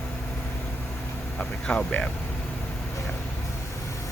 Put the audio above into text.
เอาไปเข้าแบบ นะครับ